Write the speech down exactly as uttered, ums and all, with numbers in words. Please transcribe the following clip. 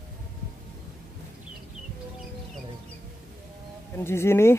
Dan di sini.